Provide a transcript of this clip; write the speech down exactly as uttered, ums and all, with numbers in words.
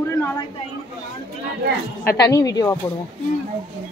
அது தனி வீடியோவாக போடுவோம்.